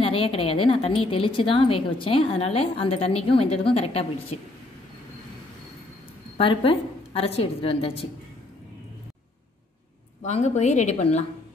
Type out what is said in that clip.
நிறைய கிடையாது, நான் தண்ணியை தெளித்து தான் வேக வச்சேன். அதனால் அந்த தண்ணிக்கும் வெந்ததுக்கும் கரெக்டாக போயிடுச்சு. பருப்பை அரைச்சி எடுத்துகிட்டு வந்தாச்சு. வாங்க போய் ரெடி பண்ணலாம்.